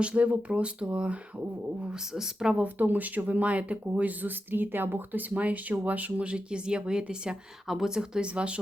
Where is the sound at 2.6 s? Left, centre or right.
Right.